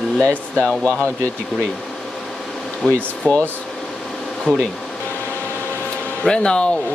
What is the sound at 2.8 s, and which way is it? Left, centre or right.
Speech, centre.